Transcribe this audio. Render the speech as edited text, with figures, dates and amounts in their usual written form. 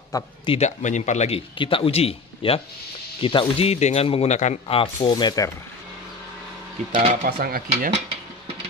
Tidak menyimpan lagi. Kita uji ya. Kita uji dengan menggunakan avometer. Kita pasang akinya.